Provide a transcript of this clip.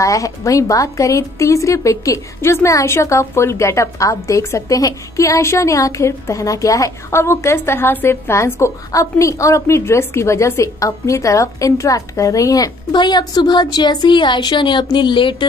है। वहीं बात करें तीसरी पिक की, जिसमें आयशा का फुल गेटअप आप देख सकते हैं कि आयशा ने आखिर पहना क्या है और वो किस तरह से फैंस को अपनी और अपनी ड्रेस की वजह से अपनी तरफ इंटरेक्ट कर रही हैं। भाई अब सुबह जैसे ही आयशा ने अपनी लेटेस्ट